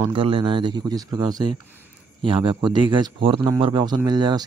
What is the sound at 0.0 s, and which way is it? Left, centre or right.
Speech, centre.